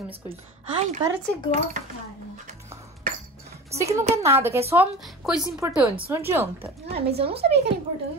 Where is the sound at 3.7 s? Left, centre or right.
Centre.